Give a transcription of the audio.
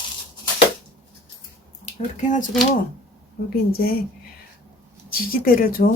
이렇게 해가지고 여기 이제 지지대를 좀.